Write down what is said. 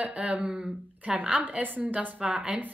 Kleinem Abendessen. Das war einfach.